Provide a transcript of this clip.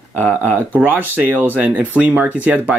garage sales and flea markets. He had to buy